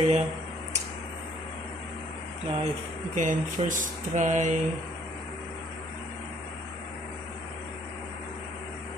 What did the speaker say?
Area. Now if you can first try.